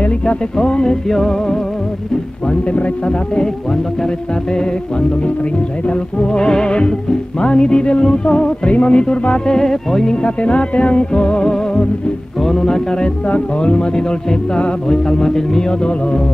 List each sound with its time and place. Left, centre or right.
0.6 s music: left
5.9 s music: left
9.5 s music: centre
10.2 s music: left; by 15.6 s centre